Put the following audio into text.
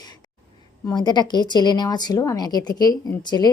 ময়দাটাকে চেলে নেওয়া ছিল, আমি আগে থেকে চেলে।